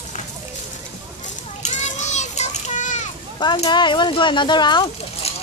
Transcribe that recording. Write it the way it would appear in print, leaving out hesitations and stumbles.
Mommy, it's so fun. Fun, right? You want to go another round?